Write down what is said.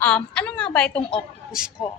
Ano nga ba itong octopus ko?